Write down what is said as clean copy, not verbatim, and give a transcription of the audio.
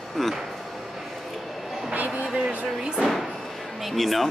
Maybe there's a reason. Maybe You know?